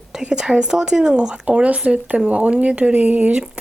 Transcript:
되게 잘 써지는 것 같아요. 어렸을 때 막 언니들이 20대